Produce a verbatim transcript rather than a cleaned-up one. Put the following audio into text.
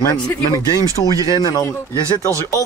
Met, met een gamestoel hierin en dan... Jij zit als